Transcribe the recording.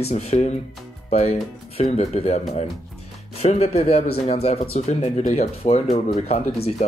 Diesen Film bei Filmwettbewerben ein. Filmwettbewerbe sind ganz einfach zu finden. Entweder ihr habt Freunde oder Bekannte, die sich da